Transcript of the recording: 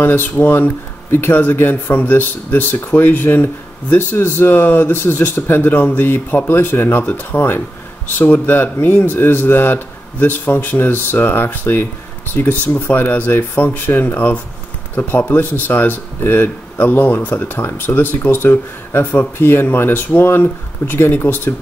Minus 1, because again from this equation, this is just dependent on the population and not the time. So what that means is that this function is actually, so you could simplify it as a function of the population size alone without the time. So this equals to f of pn minus 1, which again equals to